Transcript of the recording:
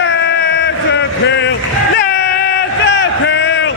Liverpool! Liverpool!